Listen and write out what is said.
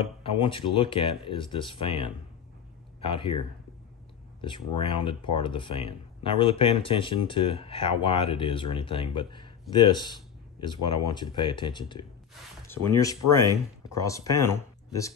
What I want you to look at is this fan out here, this rounded part of the fan. Not really paying attention to how wide it is or anything, but this is what I want you to pay attention to. So when you're spraying across the panel, this